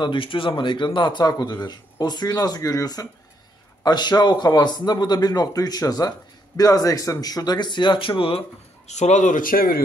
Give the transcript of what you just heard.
Düştüğü zaman ekranda hata kodu verir. O suyu nasıl görüyorsun? Aşağı oka bastığında burada 1.3 yazar. Biraz eksilmiş. Şuradaki siyah çubuğu sola doğru çeviriyorsun.